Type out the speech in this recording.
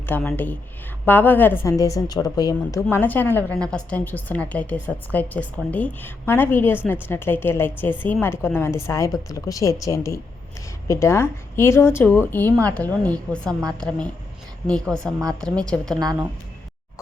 చూద్దామండి. బాబాగారి సందేశం చూడబోయే ముందు మన ఛానల్ ఎవరైనా ఫస్ట్ టైం చూస్తున్నట్లయితే సబ్స్క్రైబ్ చేసుకోండి. మన వీడియోస్ నచ్చినట్లయితే లైక్ చేసి మరికొంతమంది సాయి భక్తులకు షేర్ చేయండి. బిడ్డ, ఈరోజు ఈ మాటలు నీకోసం మాత్రమే చెబుతున్నాను.